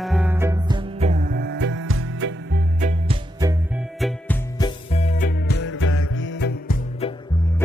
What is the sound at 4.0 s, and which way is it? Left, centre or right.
Music, centre.